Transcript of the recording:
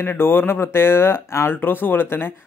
ഇതിന്റെ ഡോറിന് പ്രത്യേകത ആൾട്രോസ് പോലെ തന്നെ.